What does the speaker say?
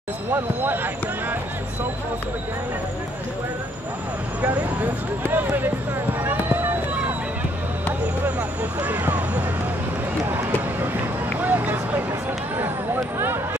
It's 1-1. I cannot. It's so close to the game. You got in, didn't you? You gotta play next time, man. I can play my full team. Where I can play this one? It's 1-1.